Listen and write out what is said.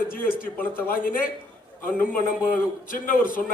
GST பணத்தை வாங்கினே நம்ம சின்னவர் சொன்ன.